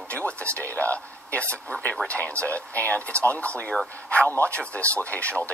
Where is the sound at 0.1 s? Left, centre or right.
Left.